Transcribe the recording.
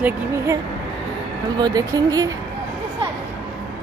लगी हुई है, हम वो देखेंगे।